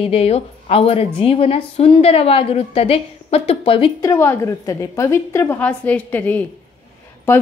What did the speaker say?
ಇದೆಯೋ ಅವರ ಜೀವನ ಸುಂದರವಾಗಿರುತ್ತದೆ ಮತ್ತು ಪವಿತ್ರವಾಗಿರುತ್ತದೆ. ಪವಿತ್ರ ಬಹಳ ಶ್ರೇಷ್ಠ ರೀ.